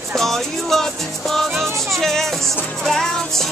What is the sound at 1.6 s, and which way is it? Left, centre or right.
Music, right.